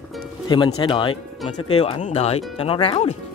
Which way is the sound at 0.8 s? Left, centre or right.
Centre.